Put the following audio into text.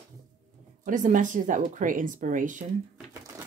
What is the message that will create inspiration?